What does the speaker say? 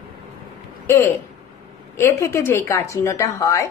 এ থেকে যেই কার চিহ্নটা হয়।